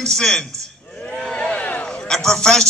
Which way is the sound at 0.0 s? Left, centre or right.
Centre.